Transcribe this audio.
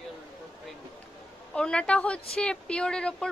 ওড়নাটা হচ্ছে পিওরের ওপর।